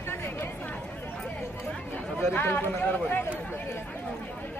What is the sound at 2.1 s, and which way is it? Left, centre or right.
Speech, left.